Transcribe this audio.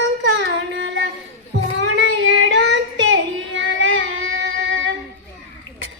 காணல, போன இடம் தெரியல.